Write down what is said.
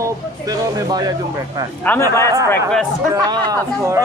Pero may bayad yung breakfast. Ah, may bayad sa breakfast. Yeah, of course.